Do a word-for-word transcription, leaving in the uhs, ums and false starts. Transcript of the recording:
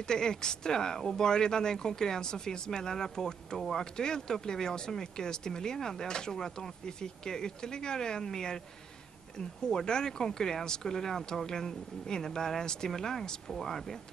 Lite extra, och bara redan den konkurrens som finns mellan Rapport och Aktuellt upplever jag så mycket stimulerande. Jag tror att om vi fick ytterligare en mer en hårdare konkurrens skulle det antagligen innebära en stimulans på arbetet.